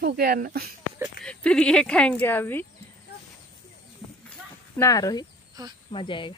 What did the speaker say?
हो गया ना, फिर ये खाएंगे अभी ना रोही, हाँ। मजा आएगा।